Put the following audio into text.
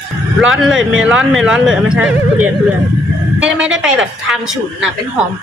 ร้อนเลยเมลอนเมลอนเลยไม่ใช่ทุเรียนทุเรียน ไม่ได้ไปแบบทางฉุนนะเป็นหอม